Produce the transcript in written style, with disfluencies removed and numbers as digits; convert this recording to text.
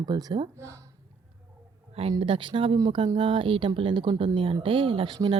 Temples. And దక్షిణాభిముఖంగా ఈ temple ఎందుకు ఉంటుంది అంటే లక్ష్మీ.